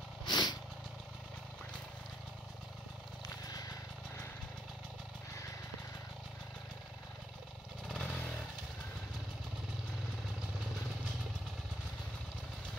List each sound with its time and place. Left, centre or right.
0.2 s vehicle: left
3.4 s vehicle: left
7.9 s motorcycle: centre